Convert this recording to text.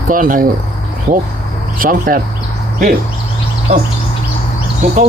ก่อนให้ 628 เฮ้ย เอ้า ตัวเก่า